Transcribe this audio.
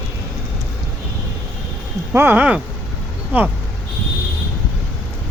হ্যাঁ হ্যাঁ হ্যাঁ।